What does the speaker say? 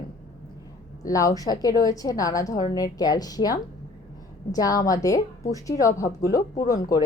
লাউ শাকে রয়েছে নানা ধরনের ক্যালসিয়াম, যা আমাদের পুষ্টির অভাবগুলো পূরণ করে।